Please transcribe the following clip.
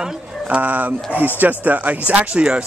He's actually a